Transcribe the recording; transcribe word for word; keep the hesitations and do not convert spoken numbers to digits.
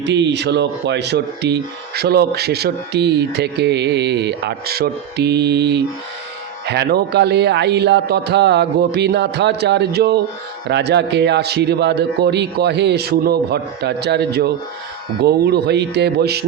ইতি শ্লোক পঁয়ষট্টি, শ্লোক ছেষট্টি থেকে আটষট্টি। হেনকালে আইলা তথা গোপীনাথাচার্য, রাজাকে আশীর্বাদ করি কহে শুনো ভট্টাচার্য, গৌড় হইতে বৈষ্ণব।